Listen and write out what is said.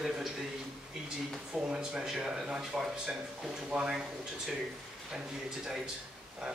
Delivered the ED performance measure at 95% for quarter one and quarter two and year to date.